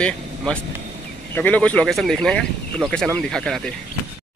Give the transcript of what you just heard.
मस्त। कभी लोग कुछ लोकेशन देखने का तो लोकेशन हम दिखा कर आते हैं।